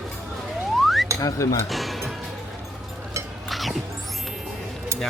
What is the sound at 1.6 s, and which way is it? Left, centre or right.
Speech, centre.